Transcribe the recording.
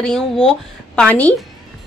रही हूँ वो पानी।